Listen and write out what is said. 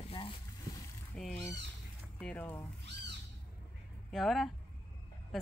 ¿Verdad? Pero, y ahora.